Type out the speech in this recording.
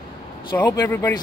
So I hope everybody's